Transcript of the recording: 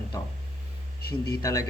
To. Hindi talaga.